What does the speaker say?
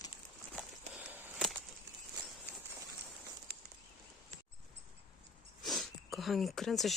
Kochani, kręcę się.